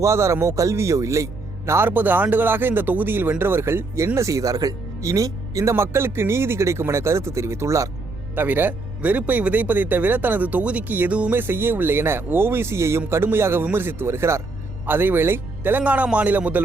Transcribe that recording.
சுகாதாரமோ கல்வியோ இல்லை. 40 ஆண்டுகளாக இந்த தொகுதியில் வென்றவர்கள் என்ன செய்தார்கள்? இனி இந்த மக்களுக்கு நீதி கிடைக்கும் என கருத்து தெரிவித்துள்ளார். தவிர வெறுப்பை விதைப்பதை தவிர தனது தொகுதிக்கு எதுவுமே செய்யவில்லை என ஓவைசியையும் கடுமையாக விமர்சித்து வருகிறார். அதேவேளை தெலங்கானா மாநில முதல்வர்.